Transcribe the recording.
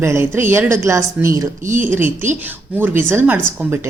ಬೇಳೆ ಇದ್ದರೆ 2 ಗ್ಲಾಸ್ ನೀರು, ಈ ರೀತಿ 3 ವಿಸಲ್ ಮಾಡಿಸ್ಕೊಂಡ್ಬಿಟ್ಟೆ.